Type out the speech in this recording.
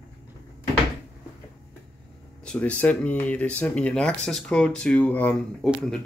So they sent me an access code to open the